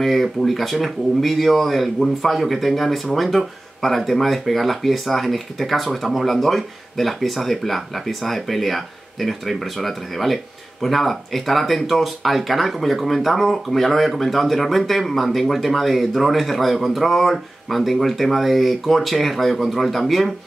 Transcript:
Publicaciones, un vídeo de algún fallo que tenga en ese momento para el tema de despegar las piezas, en este caso que estamos hablando hoy, de las piezas de PLA, las piezas de PLA de nuestra impresora 3D, ¿vale? Pues nada, estar atentos al canal, como ya comentamos, como ya lo había comentado anteriormente, mantengo el tema de drones de radiocontrol, mantengo el tema de coches, radiocontrol también.